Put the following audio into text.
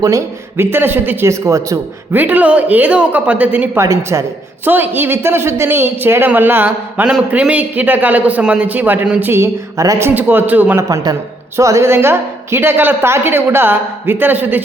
విత్తన శుద్ధి చేసుకోవచ్చు. వీటిలో ఏదో ఒక పద్ధతిని పాటించాలి. సో ఈ విత్తన శుద్ధిని చేయడం వలన మనం క్రిమి కీటకాలకు సంబంధించి వాటి నుంచి రక్షించుకోవచ్చు మన పంటను. సో అదేవిధంగా కీటకాల తాకిడి కూడా విత్తన శుద్ధి.